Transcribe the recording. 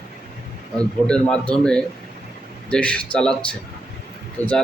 ভোটের মাধ্যমে দেশ চালাচ্ছে না। তো যার